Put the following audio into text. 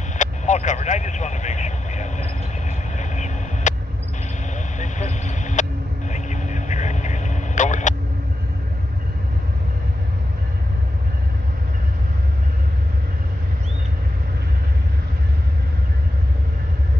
All covered. I just want to make sure we have that understanding. Thank you, sir. Same, sir. Thank you. Amtrak transport. Over.